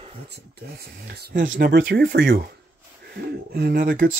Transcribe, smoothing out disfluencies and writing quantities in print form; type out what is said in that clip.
That's a nice one. That's number 3 for you. Ooh. And another good